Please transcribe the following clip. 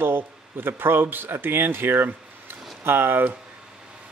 With the probes at the end here.